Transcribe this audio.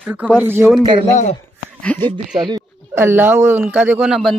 Purse घेऊन गेला. चालू. अल्लाह, वो उनका देखो ना बंद.